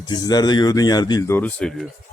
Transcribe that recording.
Dizilerde gördüğün yer değil, doğru söylüyor.